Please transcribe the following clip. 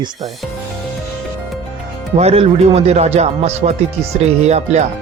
दिसत आहे. व्हायरल व्हिडिओमध्ये राजा मस्वाती तिसरे हे आपल्या